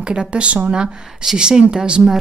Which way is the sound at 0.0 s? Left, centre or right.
Centre.